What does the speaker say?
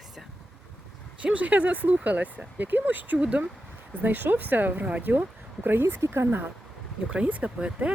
Чим же я заслухалася? Якимось чудом знайшовся в радіо український канал. І українська поетеса.